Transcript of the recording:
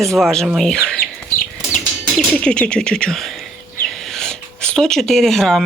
Зважимо їх. Чу-чу-чу-чу-чу-чу. 104 грами.